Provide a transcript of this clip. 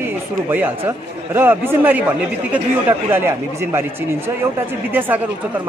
सुरु भइहाल्छ। र बिजनबारी भन्ने बित्तिकै दुईवटा कुराले हामी बिजनबारी चिनिन्छ। एउटा चाहिँ विद्यासागर उच्चतर।